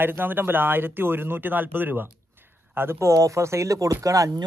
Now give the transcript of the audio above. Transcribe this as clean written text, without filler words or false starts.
1450, 1140 രൂപ. അതിപ്പോൾ ഓഫർ സെയിലിൽ കൊടുക്കുകയാണ്.